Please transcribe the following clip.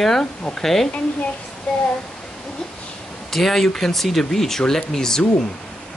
Okay. And here's the beach. There you can see the beach. You let me zoom.